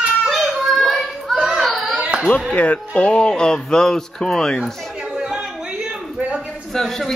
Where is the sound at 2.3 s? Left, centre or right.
Left; by 4.6 s centre.